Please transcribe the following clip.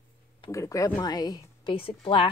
I'm going to grab my basic black.